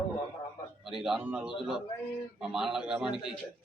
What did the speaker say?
మరి రానున్న రోజుల్లో మా మానాల గ్రామానికి.